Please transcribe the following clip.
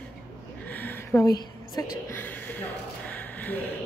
Rowie, sit.